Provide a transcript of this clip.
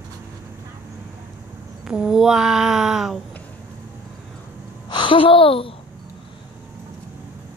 Wow. Oh.